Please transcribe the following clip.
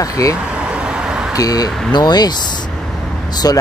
Que no es solamente.